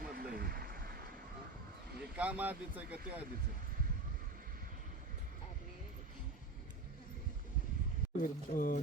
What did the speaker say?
मधलं हे. हे काम आधीच आहे का ते आधीच आहे?